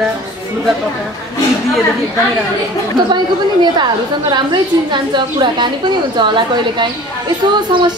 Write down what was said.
लुगा कपडा दिएदेखि एकदमै राम्रो। तपाईँको पनि नेताहरूसँग राम्रै चिनजान छ, कुराकानी पनि हुन्छ होला कहिलेकाहीँ। यसो समस्या।